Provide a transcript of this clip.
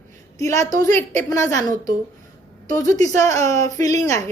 तिला तो जो एकटेपणा जाणवतो, तो जो तिचा फिलिंग आहे.